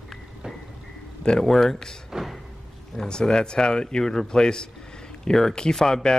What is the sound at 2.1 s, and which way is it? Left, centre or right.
Slam, centre.